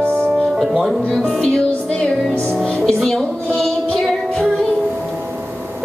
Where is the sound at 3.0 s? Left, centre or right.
Centre.